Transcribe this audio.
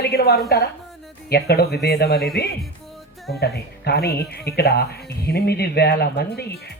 కలిగిన వారు ఉంటారా? ఎక్కడో విభేదం అనేది ఉంటది. కానీ ఇక్కడ 8,000 మంది.